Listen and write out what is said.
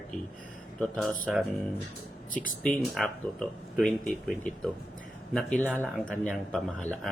2016 up to 2022. Nakilala ang kanyang pamahalaan.